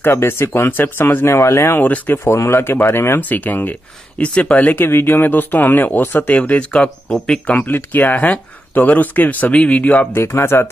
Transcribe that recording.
का basic concept समझने वाले हैं और इसके फॉर्मूला के बारे में हम सीखेंगे। इससे पहले के वीडियो में दोस्तों हमने औसत एवरेज का टॉपिक कंप्लीट किया है, तो अगर उसके सभी वीडियो आप देखना चाहते